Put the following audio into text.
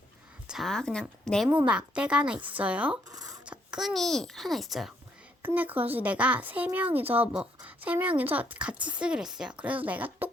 자, 그냥 네모 막대가 하나 있어요. 자, 끈이 하나 있어요. 근데 그것을 내가 세 명이서 같이 쓰기로 했어요. 그래서 내가.